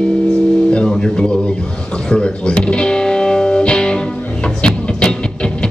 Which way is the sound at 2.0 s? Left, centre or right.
Centre.